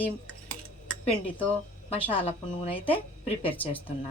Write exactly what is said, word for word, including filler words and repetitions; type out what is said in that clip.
పిండితో మసాలా పునుగునైతే ప్రిపేర్ చేస్తున్నాను.